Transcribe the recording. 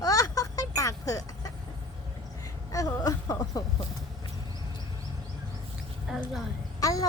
โอ้ยปากเผอะ โอ้โห อร่อย อร่